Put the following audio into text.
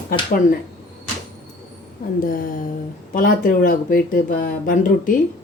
Cut பண்ணேன். அந்த பலா திருவிழாவுக்கு போயிட்டு பண்ருட்டி.